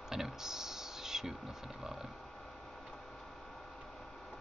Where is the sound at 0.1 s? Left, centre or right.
Centre.